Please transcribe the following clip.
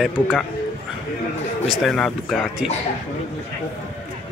Epoca, questa è una Ducati.